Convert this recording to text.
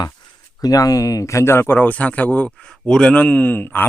그냥 괜찮을 거라고 생각하고 올해는.